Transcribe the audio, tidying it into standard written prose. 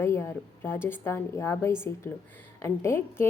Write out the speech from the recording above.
26, రాజస్థాన్ 50 సీట్లు. అంటే.